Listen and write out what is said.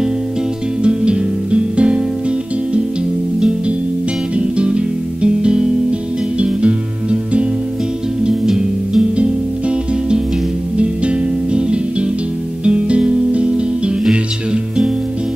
Ветер.